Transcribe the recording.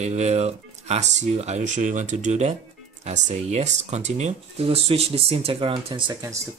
It will ask you, are you sure you want to do that? I say yes, continue. It will switch the scene, take around 10 seconds to